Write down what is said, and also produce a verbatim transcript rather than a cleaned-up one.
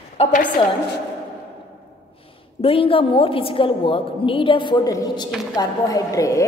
A person doing a more physical work need a food rich in carbohydrate.